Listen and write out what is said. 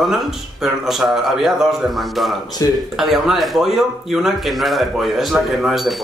McDonald's, pero, o sea, había dos del McDonald's. Sí. Había una de pollo y una que no era de pollo. Es la que no es de pollo.